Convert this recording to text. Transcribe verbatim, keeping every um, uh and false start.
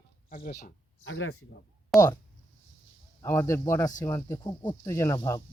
আগ্রাসী। আগ্রাসী ভাব। পর আমাদের বর্ডার সীমান্তে খুব উত্তেজনা ভাব।